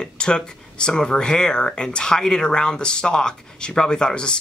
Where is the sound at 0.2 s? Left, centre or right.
Centre.